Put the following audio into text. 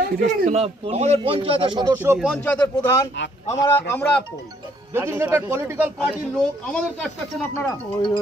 আমাদের পঞ্চায়েতের সদস্য, পঞ্চায়েতের প্রধান, আমরা ডেজিগনেটেড পলিটিক্যাল পার্টির লোক, আমাদের কাজ করছেন আপনারা।